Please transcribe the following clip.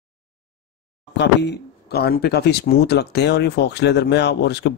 काफ़ी कान पे काफ़ी स्मूथ लगते हैं और ये फॉक्स लेदर में आप और इसके।